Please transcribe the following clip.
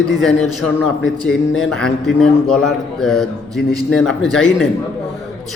ডিজাইনের স্বর্ণ আপনি চেইন নেন, আংটি নেন, গলার জিনিস নেন, আপনি যাই নেন।